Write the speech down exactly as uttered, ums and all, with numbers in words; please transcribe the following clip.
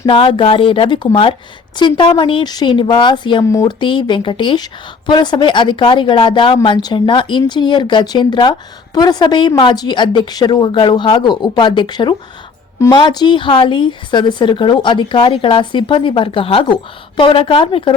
ಗಾರೆ ರವಿಕುಮಾರ್, ಚಿಂತಾಮಣಿ ಶ್ರೀನಿವಾಸ್, ಎಂ ಮೂರ್ತಿ, ವೆಂಕಟೇಶ್, ಪುರಸಭೆ ಅಧಿಕಾರಿಗಳಾದ ಮಂಚಣ್ಣ, ಇಂಜಿನಿಯರ್ ಗಜೇಂದ್ರ, ಪುರಸಭೆ ಮಾಜಿ ಅಧ್ಯಕ್ಷರುಗಳು ಹಾಗೂ ಉಪಾಧ್ಯಕ್ಷರು, ಮಾಜಿ ಹಾಲಿ ಸದಸ್ಯರುಗಳು, ಅಧಿಕಾರಿಗಳ ಸಿಬ್ಬಂದಿ ವರ್ಗ ಹಾಗೂ ಪೌರಕಾರ್ಮಿಕರು.